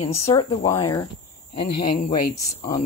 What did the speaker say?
Insert the wire and hang weights on.